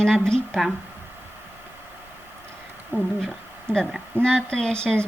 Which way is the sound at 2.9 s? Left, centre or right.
Right.